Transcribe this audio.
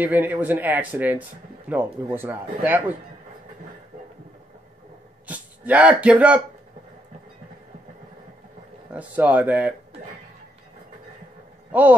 It was an accident. No, it was not. That was... Just, yeah, give it up! I saw that. Oh,